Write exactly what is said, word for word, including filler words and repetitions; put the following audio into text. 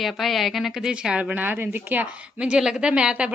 भाई आए कन्नै कदें शैल बना दे दिक्खेआ, मिगी लगदा मैं तां।